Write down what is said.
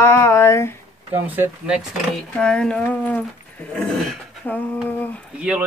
Hi. Come sit next to me. I know. Oh. Iyiolo.